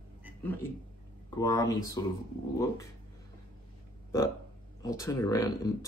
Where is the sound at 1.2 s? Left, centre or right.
Centre.